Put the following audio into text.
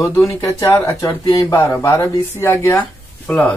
2 दूनी का 4 और 4 3 12, 12 BC आ गया प्लस।